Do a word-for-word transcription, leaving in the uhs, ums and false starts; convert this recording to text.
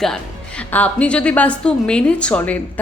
আপনি যদি বাস্তু মেনে চলেন।